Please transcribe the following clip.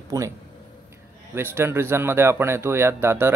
Pune. Western रिजनमध्ये आपण येतो. यात दादर.